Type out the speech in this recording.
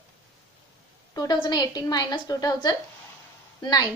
2018 minus 2009.